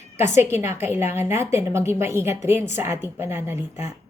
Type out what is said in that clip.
Kasi kinakailangan natin na maging maingat rin sa ating pananalita.